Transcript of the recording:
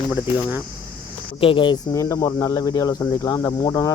பயன்படுத்திக்கோங்க. Okay guys, மீண்டும் ஒரு நல்ல வீடியோவில் சந்திக்கலாம். இந்த 3 நாள்.